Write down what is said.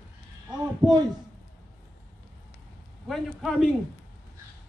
Our boys, when you coming.